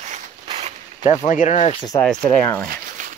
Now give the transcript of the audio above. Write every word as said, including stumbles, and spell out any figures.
Definitely getting our exercise today, aren't we?